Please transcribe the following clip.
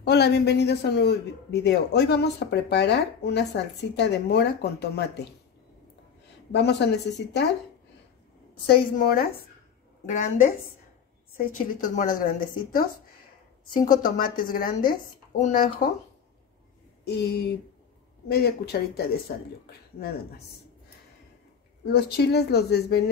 Hola, bienvenidos a un nuevo video. Hoy vamos a preparar una salsita de mora con tomate. Vamos a necesitar 6 moras grandes, 6 chilitos moras grandecitos, 5 tomates grandes, un ajo y media cucharita de sal, yo creo, nada más. Los chiles los desvené.